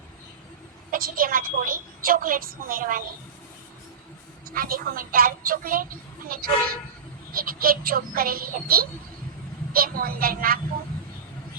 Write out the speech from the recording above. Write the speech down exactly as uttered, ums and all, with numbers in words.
પછી તેમાં થોડી ચોકલેટ્સ ઉમેરવાની. આ દેખો, મેં ડાર્ક ચોકલેટ અને થોડી કિટકેટ ચોપ કરેલી હતી, તે હું અંદર નાખું.